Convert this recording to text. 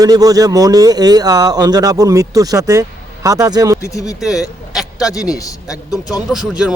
নিব যে মনি এই অঞ্জনাপুর মৃত্যুর সাথে হাত আছে। পৃথিবীতে একটা জিনিস একদম চন্দ্র সূর্যের।